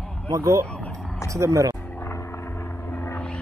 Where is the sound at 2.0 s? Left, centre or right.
Left.